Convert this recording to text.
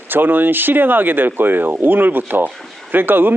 저는 실행하게 될 거예요. 오늘부터. 그러니까.